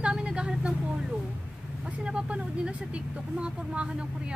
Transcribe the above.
Dami naghahanap ng polo. Kasi napapanood nila sa TikTok yung mga pormahan ng Korea.